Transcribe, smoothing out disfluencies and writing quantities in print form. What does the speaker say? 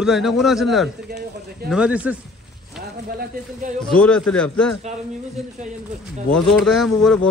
Qo'najinlar. Nima deysiz? Narxi baland aytilgan yo'q. Zo'r aytilyapti. Chiqarmaymiz endi o'sha endi bir. Bozorda ham bu bola.